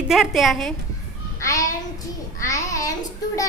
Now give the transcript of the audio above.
विद्यार्थी आहे. I am student.